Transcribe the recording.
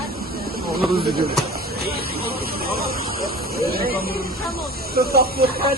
Onur gidiyor.